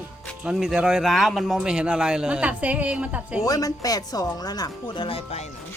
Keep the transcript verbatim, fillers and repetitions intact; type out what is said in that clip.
มันมีแต่รอยร้าวมันมองไม่เห็นอะไรเลย มันตัดแสงเองมันตัดแสง โอ้ยมันแปดสองแล้วนะพูดอะไรไปนะ